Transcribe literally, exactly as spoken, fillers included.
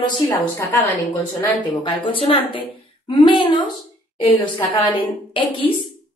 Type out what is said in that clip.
Monosílabos que acaban en consonante, vocal, consonante, menos en los que acaban en X.